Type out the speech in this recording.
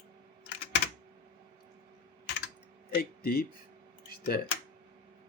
Ekleyip işte.